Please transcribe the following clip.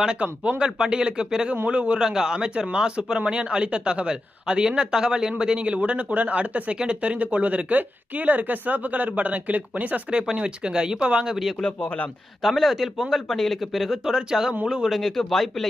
வணக்கம். பொங்கல் பண்டிகைக்கு பிறகு முழு ஊரடங்கு அமைச்சர் மா. சுப்பிரமணியன் அளித்த தகவல். அது என்ன தகவல் என்பதை நீங்கள் உடனுக்குடன் அடுத்த செகண்ட் தெரிந்து கொள்வதற்கு கீழே இருக்க சிவப்பு கலர் பட்டனை கிளிக் பண்ணி சப்ஸ்கிரைப் பண்ணி வச்சுக்கோங்க. இப்ப வாங்க வீடியோக்குள்ள போகலாம். தமிழகத்தில் பொங்கல் பண்டிகைக்கு பிறகு தொடர்ச்சியாக முழு ஊரடங்குக்கு வாய்ப்பில்லை.